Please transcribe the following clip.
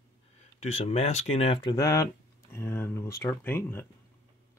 Do some masking after that, and we'll start painting it.